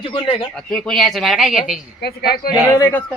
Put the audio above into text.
कोण नाही का? तू कोणी असेल, मला काय घेत? कसं काय कोणी? घेणं नाही कसं काय?